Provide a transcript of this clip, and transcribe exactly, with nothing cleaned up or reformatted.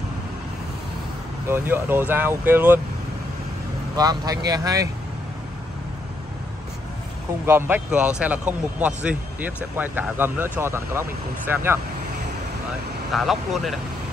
Đồ nhựa đồ da ok luôn. Và âm thanh nghe hay. Khung gầm vách cửa xe là không mục mọt gì. Thì em sẽ quay cả gầm nữa cho toàn các bác mình cùng xem nhá. Đấy, cả lóc luôn đây này.